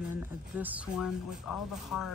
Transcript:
And then this one with all the hearts.